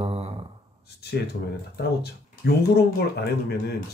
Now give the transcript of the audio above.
수치의 도면에 다 따놓자. 요런 걸 안 해놓으면은.